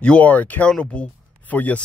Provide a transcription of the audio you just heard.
You are accountable for your